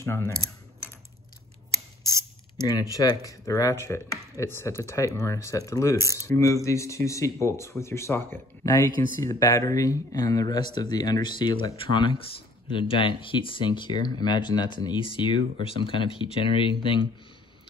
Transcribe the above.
On there. You're going to check the ratchet. It's set to tight and we're going to set to loose. Remove these two seat bolts with your socket. Now you can see the battery and the rest of the undersea electronics. There's a giant heat sink here. Imagine that's an ECU or some kind of heat generating thing.